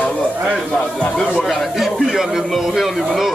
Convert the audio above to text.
This boy got an EP on his nose. He don't even know.